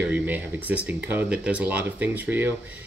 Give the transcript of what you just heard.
Or you may have existing code that does a lot of things for you.